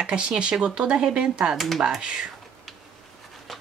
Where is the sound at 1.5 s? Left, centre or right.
Centre.